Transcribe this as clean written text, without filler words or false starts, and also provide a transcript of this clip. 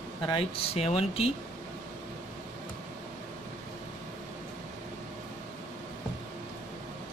Write 70.